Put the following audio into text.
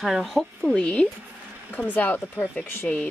Kind of hopefully comes out the perfect shade.